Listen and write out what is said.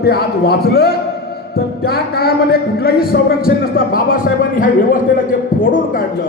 ते आज वाचलं तर त्या काळामध्ये कुठलंही संरक्षण नसता बाबासाहेबांनी ह्या व्यवस्थेला जे फोडून काढलं.